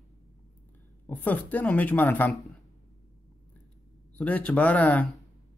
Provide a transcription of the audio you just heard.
Og 40 er nå mye mer enn 15. Så det er ikke bare